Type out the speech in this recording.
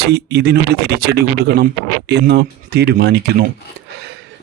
ഇതിനൊരു തിരിച്ചടി കൊടുക്കണം എന്ന് തീരുമാനിക്കുന്നു.